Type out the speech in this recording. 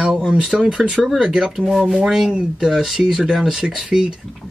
Now, I'm still in Prince Rupert. I get up tomorrow morning. The seas are down to 6 feet.